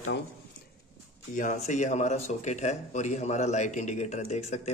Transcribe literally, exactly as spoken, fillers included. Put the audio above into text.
हूँ यहाँ से ये हमारा सॉकेट है और ये हमारा लाइट इंडिकेटर है, देख सकते हैं।